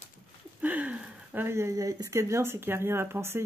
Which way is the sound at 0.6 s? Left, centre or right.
Right.